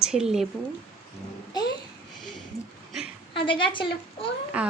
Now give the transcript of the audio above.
লেবু। আমাদের গাছে লেবু।